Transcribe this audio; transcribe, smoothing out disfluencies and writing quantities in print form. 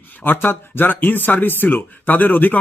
অর্থাৎ যারা in service ছিল তাদের অধিকাংশ।